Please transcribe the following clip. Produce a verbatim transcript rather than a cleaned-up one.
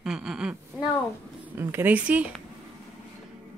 Mm-mm-mm. No. Mm, Can I see?